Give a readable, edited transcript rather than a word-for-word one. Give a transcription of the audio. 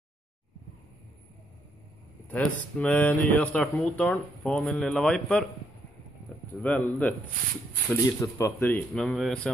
Test med nya startmotorn på min lilla Viper. Ett väldigt för litet batteri, men vi ser.